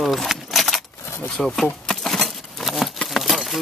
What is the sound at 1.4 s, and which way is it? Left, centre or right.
Speech, centre.